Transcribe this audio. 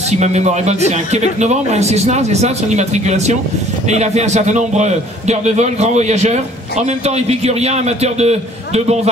Si ma mémoire est bonne, c'est un Québec Novembre, un Cessna, c'est ça, son immatriculation. Et il a fait un certain nombre d'heures de vol, grand voyageur. En même temps, épicurien, amateur de bon vin.